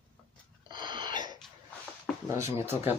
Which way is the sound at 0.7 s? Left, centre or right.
Centre.